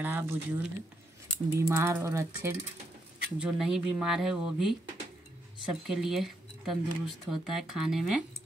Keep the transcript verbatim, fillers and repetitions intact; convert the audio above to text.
बड़ा बुजुर्ग, बीमार और अच्छे, जो नहीं बीमार है वो भी सबके लिए तंदुरुस्त होता है खाने में।